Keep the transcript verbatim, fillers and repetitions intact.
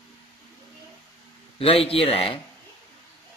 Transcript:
Gây chia rẽ.